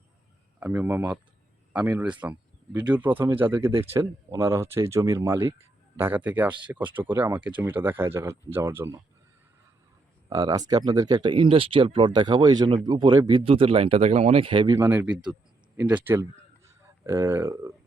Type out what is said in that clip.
আমি মোহাম্মদ আমিনুল ইসলাম। ভিডিওর প্রথমে যাদেরকে দেখছেন ওনারা হচ্ছে এই জমির মালিক, ঢাকা থেকে আসছে কষ্ট করে আমাকে জমিটা দেখায় যাওয়ার জন্য। আর আজকে আপনাদেরকে একটা ইন্ডাস্ট্রিয়াল প্লট দেখাবো, এই জন্য উপরে বিদ্যুতের লাইনটা দেখলাম, অনেক হেভি মানের বিদ্যুৎ, ইন্ডাস্ট্রিয়াল।